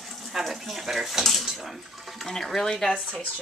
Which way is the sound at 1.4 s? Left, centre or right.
Centre.